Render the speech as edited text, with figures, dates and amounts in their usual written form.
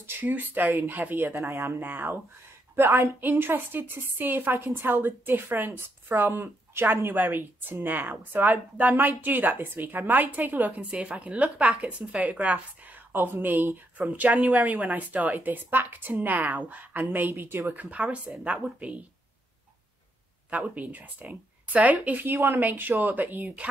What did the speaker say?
2 stone heavier than I am now, but I'm interested to see if I can tell the difference from January to now. So I might do that this week. I might take a look and see if I can look back at some photographs of me from January when I started this back to now and maybe do a comparison. That would be interesting. So if you want to make sure that you